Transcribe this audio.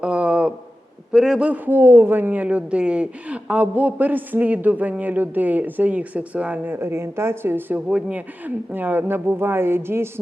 Перевиховування людей або переслідування людей за їх сексуальною орієнтацією сьогодні набуває дійсно.